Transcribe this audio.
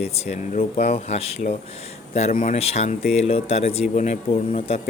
দিয়েছেন। রূপাও হাসল, তার মনে শান্তি এলো, তার জীবনে পূর্ণতা।